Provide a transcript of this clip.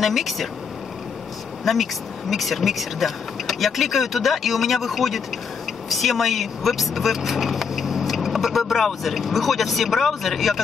На миксер, да. Я кликаю туда, и у меня выходят все мои веб-браузеры. Выходят все браузеры, и